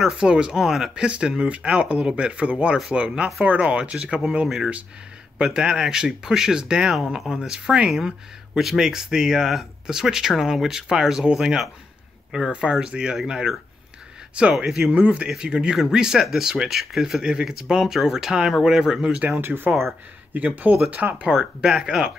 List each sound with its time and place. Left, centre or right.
0.0 s speech: centre
1.0 s speech: centre
5.4 s speech: centre
14.9 s speech: centre
15.2 s speech: centre
19.2 s speech: right
19.7 s speech: centre
20.3 s speech: right
21.3 s speech: centre